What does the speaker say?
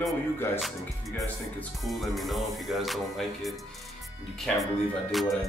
Know what you guys think. If you guys think it's cool, let me know. If you guys don't like it, you can't believe I did what I